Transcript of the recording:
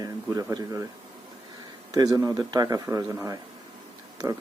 ঘুরাফেরি করে। তো এই জন্য ওদের টাকা প্রয়োজন হয়। তখন।